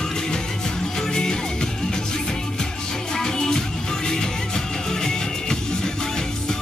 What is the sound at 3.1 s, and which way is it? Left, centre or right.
Music, centre.